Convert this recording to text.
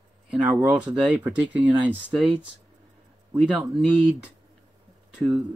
In our world today, particularly in the United States, we don't need to